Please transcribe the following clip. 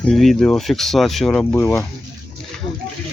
Відеофіксацію робила.